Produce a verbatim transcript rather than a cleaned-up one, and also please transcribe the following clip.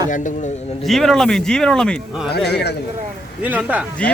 ജീവനുള്ള മീൻ, ജീവനുള്ള മീൻ. ഇതിലുണ്ടാ?